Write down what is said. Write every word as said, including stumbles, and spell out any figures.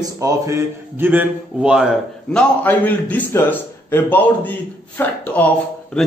Of a given wire. Now I will discuss about the fact of